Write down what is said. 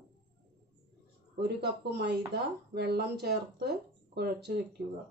1 cup മൈദ വെള്ളം ചേർത്ത് കുഴച്ച് വയ്ക്കുക.